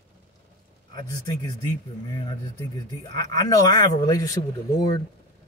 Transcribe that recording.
I just think it's deeper, man. I just think it's deep. I know I have a relationship with the Lord.